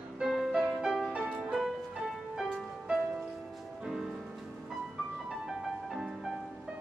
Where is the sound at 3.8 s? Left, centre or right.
Centre.